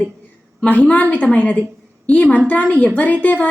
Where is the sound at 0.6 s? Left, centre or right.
Left.